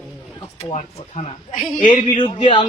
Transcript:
হওয়ার কথা না। এর বিরুদ্ধে।